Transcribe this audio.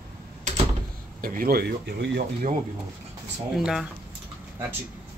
E, bilo je, je li ovo bilo unutra? Jesmo ovo? Da. Znači,